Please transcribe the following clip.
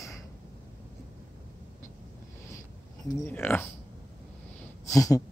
Yeah.